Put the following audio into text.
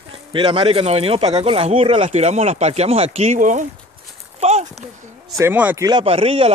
Mira, marico, nos venimos para acá con las burras, las tiramos, las parqueamos aquí, huevón. Pa. Hacemos aquí la parrilla.